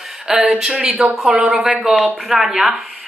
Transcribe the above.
Czyli do kolorowego prania.